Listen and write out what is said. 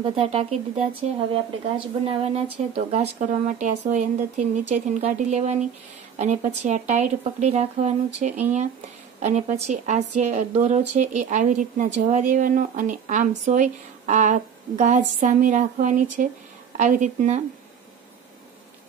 બધા ટાંકી દીધા છે. હવે આપણે ગાજ બનાવવાના છે. તો ગાજ કરવા માટે આ સોય અંદરથી નીચેથી કાઢી લેવાની અને પછી આ ટાઈટ પકડી રાખવાનું છે અહીંયા, અને પછી આ જે દોરો છે એ આવી રીતના જવા દેવાનો અને આમ સોય આ ગાજ સામે રાખવાની છે આવી રીતના.